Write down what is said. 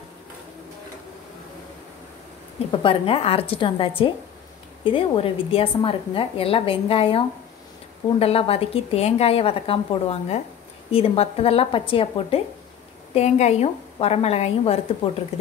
இப்போ பாருங்கள், அரைச்சிட்டு வந்தாச்சு. இது ஒரு வித்தியாசமாக இருக்குங்க. எல்லாம் வெங்காயம் பூண்டெல்லாம் வதக்கி தேங்காயை வதக்காமல் போடுவாங்க. இது மற்றதெல்லாம் பச்சையாக போட்டு தேங்காயும் வரமிளகாயும் வறுத்து போட்டிருக்குது.